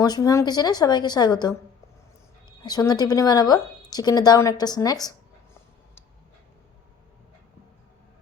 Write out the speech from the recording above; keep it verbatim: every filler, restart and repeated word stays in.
মৌসুমি home কিচেনে সবাইকে স্বাগত। সন্ধ্যা টিফিনে বানাবো চিকেনের দারুণ একটা স্ন্যাক্স।